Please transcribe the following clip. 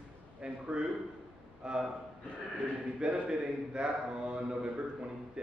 And crew. They will be benefiting that on November 25th.